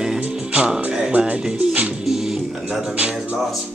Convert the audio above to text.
Huh, why this shit? Another man's loss.